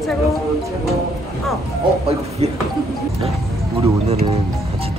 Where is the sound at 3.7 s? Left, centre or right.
Centre.